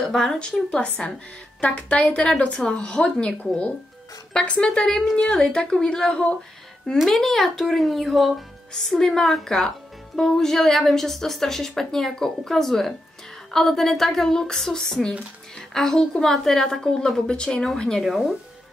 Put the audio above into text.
Vánočním plesem, tak ta je teda docela hodně cool. Pak jsme tady měli takovýhleho miniaturního slimáka. Bohužel já vím, že se to strašně špatně jako ukazuje, ale ten je tak luxusní. A hůlku má teda takovouhle obyčejnou hnědou.